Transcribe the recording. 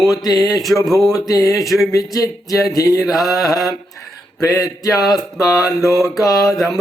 ಭೂತೇಷು ಭೂತೇಷು ವಿಚಿತ್ಯ ಧೀರಾಃ ಪ್ರೇತ್ಯಾಸ್ಮಾಲ್ಲೋಕಾದಮೃ.